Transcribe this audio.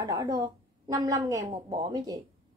Đỏ đô 55.000 một bộ mấy chị.